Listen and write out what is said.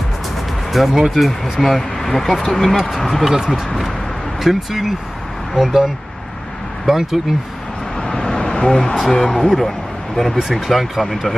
Wir haben heute erstmal über Kopfdrücken gemacht, einen Supersatz mit Klimmzügen und dann Bankdrücken und Rudern und dann ein bisschen Kleinkram hinterher.